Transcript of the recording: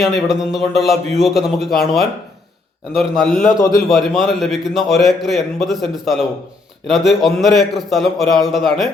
ഇവിടെ നിന്നുകൊണ്ടുള്ള വ്യൂ ഒക്കെ നമുക്ക് കാണുവാൻ. എന്താ പറയുക, നല്ല തോതിൽ വരുമാനം ലഭിക്കുന്ന 1 ഏക്കർ 80 സെന്റ് സ്ഥലവും ഇതിനകത്ത് 1.5 ഏക്കർ സ്ഥലം ഒരാളുടേതാണ്.